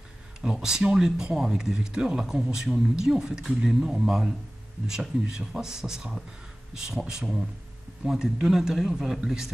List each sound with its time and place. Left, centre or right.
0.4 s speech: centre
5.3 s speech: centre